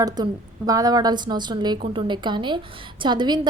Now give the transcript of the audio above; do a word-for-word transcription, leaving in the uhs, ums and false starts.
బాధపడాల్సిన అవసరం లేకుంటుండే. కానీ చదివిన.